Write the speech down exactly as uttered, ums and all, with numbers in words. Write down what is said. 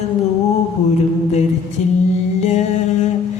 നൂപുരം ധരിച്ചില്ല.